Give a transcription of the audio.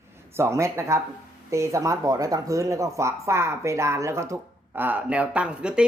2 เมตรนะครับ ตีสมาร์ทบอร์ดไว้ทั้งพื้นแล้วก็ฝ้าเพดานแล้วก็ทุก แนวตั้งคือตี